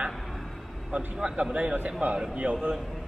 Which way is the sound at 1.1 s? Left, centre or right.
Right.